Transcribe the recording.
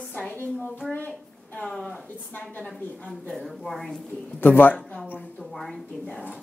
Siding over it, it's not gonna be under warranty. They're not going to warranty the.